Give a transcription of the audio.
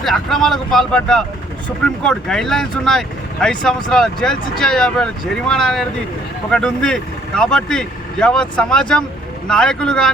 అక్రమాలకు పాల్పడ్డ supreme court guide lines ఉన్నాయి. 5 సంవత్సరాల జైలు శిక్ష, 50,000 జరిమానా అనేది ఒకటి ఉంది. కాబట్టి యావత్ సమాజం నాయకులు కానీ.